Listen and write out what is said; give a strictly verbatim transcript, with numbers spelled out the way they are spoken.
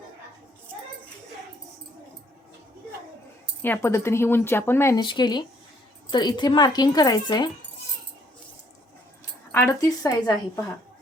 या पद्धतीने ही उंची आपण मॅनेज केली. तर इथे मार्किंग करायचं आहे. अडतीस साईज आहे पहा.